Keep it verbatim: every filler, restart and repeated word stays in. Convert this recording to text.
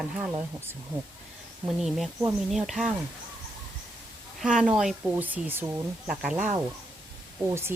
ห้าร้อยหกสิบหก มื้อนี้แม่ครัวมีแนวทาง ฮานอยปู สี่สิบหลักกะเล่า ปู